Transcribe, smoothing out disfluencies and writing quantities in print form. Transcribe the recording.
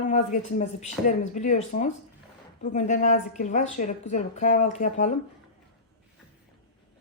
Vazgeçilmezi pişilerimiz biliyorsunuz. Bugün de Nazikgil var. Şöyle güzel bir kahvaltı yapalım.